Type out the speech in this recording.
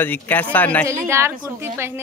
जी कैसा नहीं जालीदार कुर्ती पहने।